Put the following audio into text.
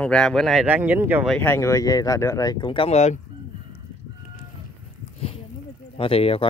Ra bữa nay ráng nhín cho vậy hai người về là được rồi, cũng cảm ơn. Thôi thì.